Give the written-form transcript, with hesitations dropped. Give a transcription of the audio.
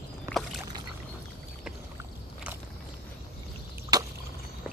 (no speech)